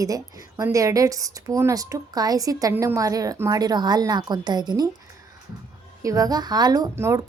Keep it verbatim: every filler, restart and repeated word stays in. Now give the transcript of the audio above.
ಇದೆ. ಒಂದು ಎರಡೆರಡು ಸ್ಪೂನಷ್ಟು ಕಾಯಿಸಿ ತಣ್ಣಗೆ ಮಾರಿ ಮಾಡಿರೋ ಹಾಲನ್ನ ಹಾಕ್ಕೊತಾ ಇದ್ದೀನಿ. ಇವಾಗ ಹಾಲು ನೋಡ್ಕೊಂಡು.